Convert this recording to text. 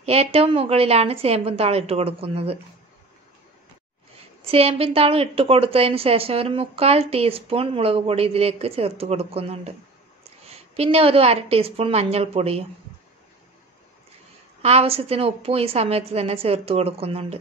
ഏറ്റവും മുകളിലാണ് ചേമ്പിൻ താൾ ഇട്ട് കൊടുക്കുന്നത്. ചേമ്പിൻ താൾ ഇട്ട് കൊടുത്തതിന് ശേഷം ഒരു 3/4 ടീസ്പൂൺ മുളക് പൊടി ഇതിലേക്ക് ചേർത്ത് കൊടുക്കുന്നുണ്ട്. പിന്നെ ഒരു 1/2 ടീസ്പൂൺ മഞ്ഞൾപ്പൊടിയും ആവശ്യത്തിന് ഉപ്പും ഈ സമയത്ത് തന്നെ ചേർത്ത് കൊടുക്കുന്നുണ്ട്.